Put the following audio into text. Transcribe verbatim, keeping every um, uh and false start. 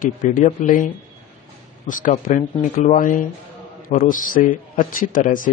की P D F लें, उसका प्रिंट निकलवाएं और उससे अच्छी तरह से।